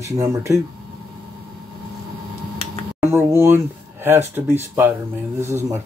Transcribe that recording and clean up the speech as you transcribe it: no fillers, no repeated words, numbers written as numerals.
Number 2. Number 1 has to be Spider-Man. This is my